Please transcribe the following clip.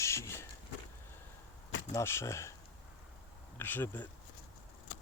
Nasze grzyby.